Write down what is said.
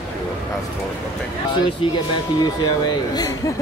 Your passport. Okay. As soon as you get back to UCLA.